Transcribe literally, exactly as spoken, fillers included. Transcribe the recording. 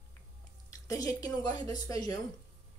Tem gente que não gosta desse feijão.